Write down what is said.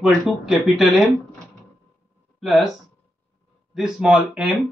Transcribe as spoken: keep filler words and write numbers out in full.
Equal to capital M plus this small m.